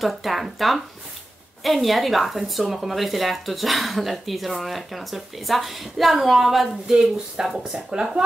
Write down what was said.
Attenta e mi è arrivata, insomma, come avrete letto già dal titolo, non è che è una sorpresa, la nuova Degustabox, eccola qua.